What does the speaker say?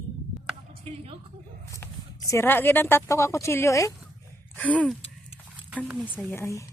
Sira gid ang tatlo ka kutsilyo eh. Ano ni saya ay?